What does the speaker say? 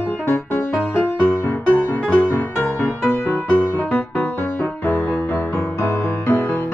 (no speech)